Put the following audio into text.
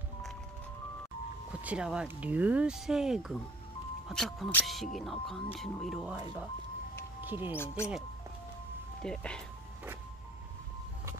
こちらは流星群。またこの不思議な感じの色合いが綺麗で、